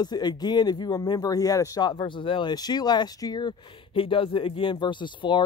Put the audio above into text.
Again, if you remember, he had a shot versus LSU last year. He does it again versus Florida.